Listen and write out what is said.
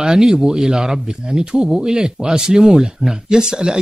أنيبوا إلى ربكم، يعني توبوا إليه وأسلموا له. نعم. يسأل.